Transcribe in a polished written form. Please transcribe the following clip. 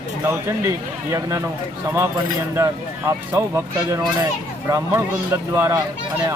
નવચંડી યજ્ઞનું સમાપનની અંદર આપ સૌ ભક્તજનોને બ્રાહ્મણ વૃંદ દ્વારા અને